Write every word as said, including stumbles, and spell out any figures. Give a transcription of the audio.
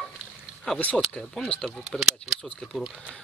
А, Висоцька, помниш, там передача Висоцька про.